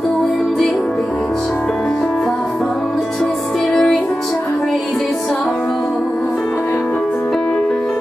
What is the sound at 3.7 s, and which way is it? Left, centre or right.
Music, centre.